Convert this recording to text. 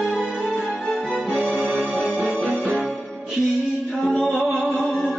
北の。